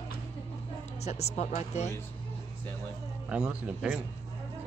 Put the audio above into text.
Is that the spot right there? Stanley. I'm not in pain.